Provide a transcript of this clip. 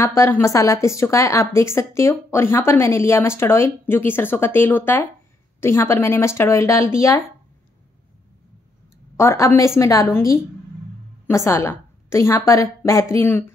यहाँ पर मसाला पिस चुका है, आप देख सकते हो। और यहाँ पर मैंने लिया मस्टर्ड ऑयल, जो कि सरसों का तेल होता है। तो यहाँ पर मैंने मस्टर्ड ऑयल डाल दिया है और अब मैं इसमें डालूंगी मसाला। तो यहाँ पर बेहतरीन।